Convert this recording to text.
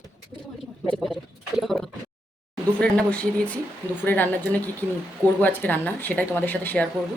দুপুরে রান্না বসিয়ে দিয়েছি। দুপুরের রান্নার জন্য কী কী করবো আজকে রান্না সেটাই তোমাদের সাথে শেয়ার করবো।